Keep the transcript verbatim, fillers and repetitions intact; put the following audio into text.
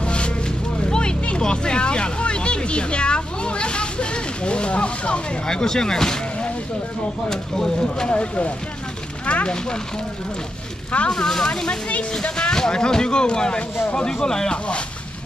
不一定几条，不一定几条。要不要吃？来个上来。啊？好好好，你们是一起的吗？来，透抽过来，透抽过来啦。